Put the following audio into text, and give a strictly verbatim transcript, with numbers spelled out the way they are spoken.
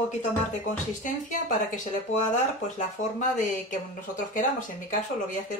Poquito más de consistencia para que se le pueda dar pues la forma de que nosotros queramos. En mi caso lo voy a hacer.